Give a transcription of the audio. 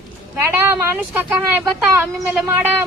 Madam, Anushka कहाँ है बताओ. मी म्हणलं, मॅडम.